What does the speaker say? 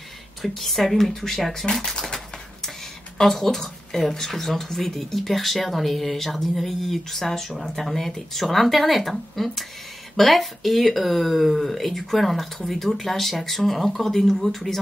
Trucs qui s'allument et tout chez Action. Entre autres, parce que vous en trouvez des hyper chers dans les jardineries et tout ça sur l'internet. Et sur l'internet, hein. Bref, et du coup, elle en a retrouvé d'autres là chez Action, encore des nouveaux tous les ans.